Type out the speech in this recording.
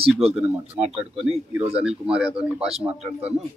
వాళ్ళతోనే మాట్లాడుకొని ఈ రోజు అనిల్ కుమార్ యాదవ్ని భాష మాట్లాడతాను.